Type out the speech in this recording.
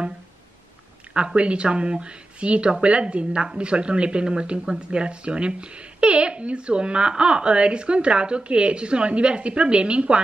A quel, diciamo, sito, a quell'azienda, di solito non le prendo molto in considerazione. E insomma ho riscontrato che ci sono diversi problemi.